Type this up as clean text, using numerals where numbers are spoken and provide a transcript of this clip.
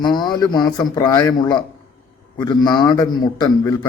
4 മാസം പ്രായമുള്ള ഒരു നാടൻ മുട്ടൻ വിൽപ്പന.